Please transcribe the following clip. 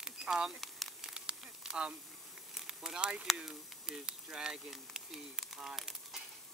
What I do is dragon feed piles.